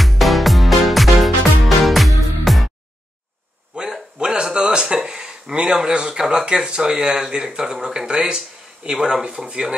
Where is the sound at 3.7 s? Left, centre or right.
Centre.